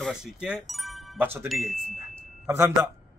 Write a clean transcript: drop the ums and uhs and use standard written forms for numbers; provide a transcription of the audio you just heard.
갈 수 있게 맞춰드리겠습니다. 감사합니다.